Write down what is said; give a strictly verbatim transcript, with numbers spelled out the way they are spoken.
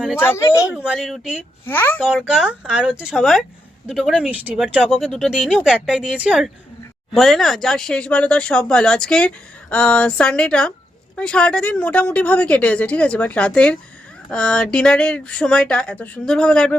মানে চকো রুমালি রুটি, তরকা, আর হচ্ছে সবার দুটো করে মিষ্টি। বাট চকোকে দুটো দিইনি, ওকে একটাই দিয়েছি। আর বলে না, যার শেষ ভালো তার সব ভালো। আজকে সানডেটা মানে সারাটা দিন মোটামুটিভাবে কেটেছে, ঠিক আছে, বাট রাতের ডিনারের সময়টা এত সুন্দরভাবে কাটবে।